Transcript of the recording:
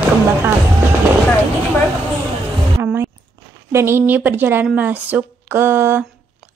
Kembang api, yaitu ramai. Dan ini perjalanan masuk ke.